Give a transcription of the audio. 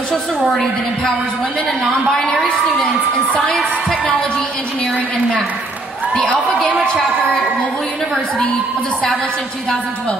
Social sorority that empowers women and non-binary students in science, technology, engineering, and math. The Alpha Gamma chapter at Louisville University was established in 2012.